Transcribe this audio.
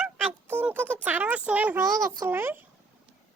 আজ 3 থেকে 4 বার স্নান হয়ে গেছে মা।